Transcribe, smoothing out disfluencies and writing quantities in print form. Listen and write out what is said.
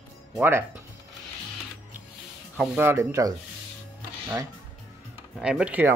Quá đẹp, không có điểm trừ. Đấy, em ít khi nào.